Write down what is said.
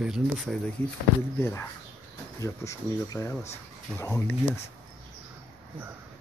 Esperando eu sair daqui para poder liberar. Já pus comida para elas, as rolinhas.